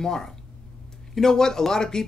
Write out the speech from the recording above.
Tomorrow. You know what? A lot of people